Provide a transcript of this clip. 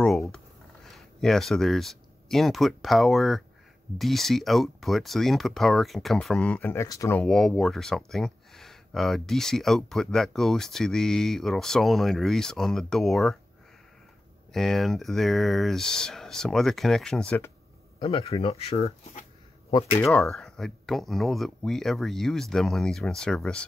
Yeah, so there's input power, DC output. So the input power can come from an external wallwart or something. DC output, that goes to the little solenoid release on the door. And there's some other connections that I'm actually not sure what they are. I don't know that we ever used them when these were in service.